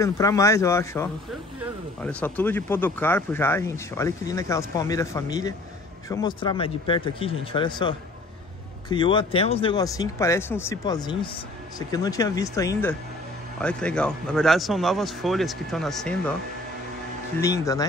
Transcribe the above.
Pra mais, eu acho, ó. Com certeza. Olha só, tudo de podocarpo já, gente. Olha que linda aquelas palmeiras família. Deixa eu mostrar mais de perto aqui, gente. Olha só. Criou até uns negocinhos que parecem uns cipózinhos. Isso aqui eu não tinha visto ainda. Olha que legal. Na verdade, são novas folhas que estão nascendo, ó. Que linda, né?